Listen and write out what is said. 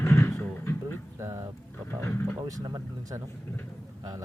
So every week, papawis naman minsan, no.